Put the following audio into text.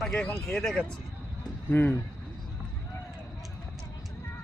আপনাকে এখন খেয়ে দেখাচ্ছি। হুম।